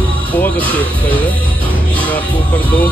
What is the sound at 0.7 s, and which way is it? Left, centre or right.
Speech, right.